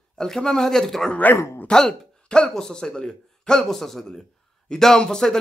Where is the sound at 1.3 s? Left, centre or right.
Left.